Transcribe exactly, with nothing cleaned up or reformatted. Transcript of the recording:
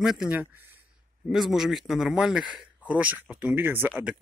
Розмитнення. Ми зможемо їхати на нормальних, хороших автомобілях за адекватні.